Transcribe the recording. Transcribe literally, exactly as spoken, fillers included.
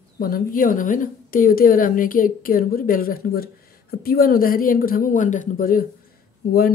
भनौँ कि के भनौँ होइन, त्यही हो। त्यही भएर हामीले के के गर्नु पऱ्यो, भ्यालु राख्नु पऱ्यो। पी वान हुँदाखेरि एनको ठाउँमा वान राख्नु पऱ्यो, वान।